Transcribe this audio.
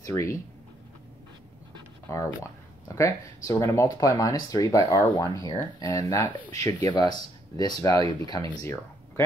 3 R1. Okay, so we're going to multiply minus 3 by R1 here, and that should give us this value becoming 0.